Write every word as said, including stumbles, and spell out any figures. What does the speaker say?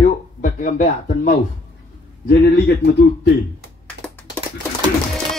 Yuk, bekambea tan mauf. Jadi ligat matutin.